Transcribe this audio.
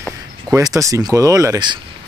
Cuesta $5.